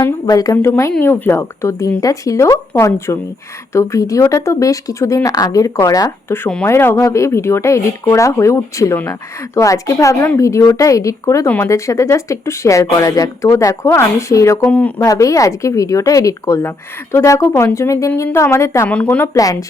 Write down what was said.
Welcome to my new vlog. তো দিনটা ছিল পঞ্চমী। তো ভিডিওটা তো বেশ কিছুদিন আগের করা, তো সময়ের অভাবে ভিডিওটা এডিট করা হয়ে উঠছিল না। তো আজকে ভাবলাম ভিডিওটা এডিট করে তোমাদের সাথে জাস্ট একটু শেয়ার করা যাক। তো দেখো, আমি সেই রকমভাবেই আজকে ভিডিওটা এডিট করলাম। তো দেখো, পঞ্চমীর দিন কিন্তু আমাদের তেমন কোনো প্ল্যান